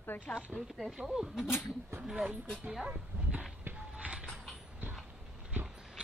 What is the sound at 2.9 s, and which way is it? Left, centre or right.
Dog, right.